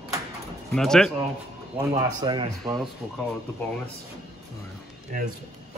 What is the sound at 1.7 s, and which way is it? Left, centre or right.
Speech, centre.